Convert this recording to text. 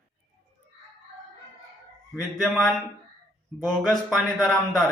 विद्यमान बोगस पाणीदार आमदार.